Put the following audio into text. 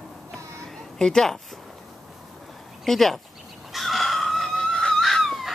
Hey, Duff. Hey, Duff.